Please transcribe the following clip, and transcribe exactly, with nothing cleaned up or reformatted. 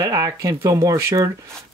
That I can feel more assured.